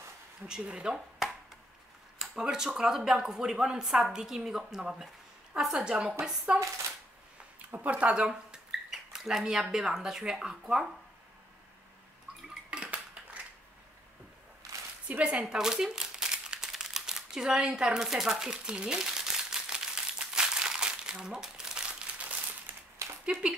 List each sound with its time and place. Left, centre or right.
0.5 s speech: centre
2.1 s a sound: centre
2.8 s speech: centre
7.5 s a sound: right; by 9.4 s centre
9.4 s speech: centre
12.7 s cutlery: right
15.0 s speech: right
15.3 s crumpling: centre
23.0 s a sound: right